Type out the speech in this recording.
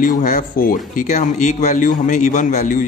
है 4, ठीक है। हम एक वैल्यू, हमें इवन वैल्यू।